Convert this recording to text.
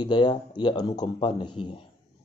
दया या अनुकंपा नहीं है।